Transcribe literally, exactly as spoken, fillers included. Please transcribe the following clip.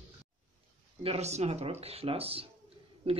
قرصناها دروك خلاص.